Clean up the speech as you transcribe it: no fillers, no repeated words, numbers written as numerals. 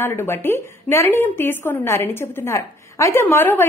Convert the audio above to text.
బట్టి నిర్ణయం తీసుకోనున్నారని చెబుతున్నారు. అయితే మరోవైపు.